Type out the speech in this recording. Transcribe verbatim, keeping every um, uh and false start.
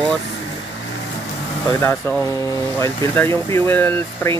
Pagkatapos ng oil filter, yung fuel strain.